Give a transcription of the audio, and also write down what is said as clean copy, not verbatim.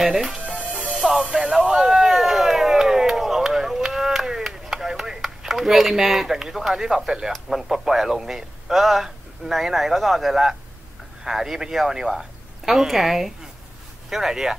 สอบเสร็จแล้วเว้ย Really, Matt? อย่างนี้ทุกครั้งที่สอบเสร็จเลยอะ มันปลดปล่อยอารมณ์พี่ เออ ไหนๆก็สอบเสร็จละ หาที่ไปเที่ยวกันดีกว่า Okay. เที่ยวไหนดีอะ